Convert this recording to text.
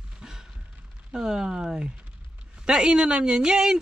Aj. Te inne mnie nie.